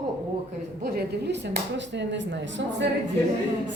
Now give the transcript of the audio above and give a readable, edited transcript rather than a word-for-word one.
Ока. Боже, я дивлюся, ну просто я не знаю. Сонце радіє.